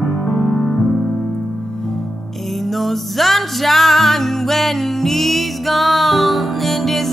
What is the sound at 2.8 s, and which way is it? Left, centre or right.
Music, centre.